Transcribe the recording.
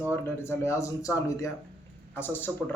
Order चालू आहे, अजून चालू आहे त्या. असा सपोर्ट.